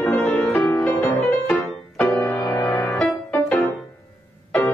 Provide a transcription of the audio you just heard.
(no speech)